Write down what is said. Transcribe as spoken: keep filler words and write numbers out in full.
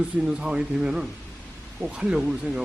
수 있는 상황이 되면은 꼭 하려고 생각.